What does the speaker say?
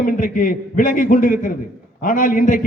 இன்றைக்கு விளங்கி கொண்டிருக்கிறது. ஆனால் இன்றைக்கு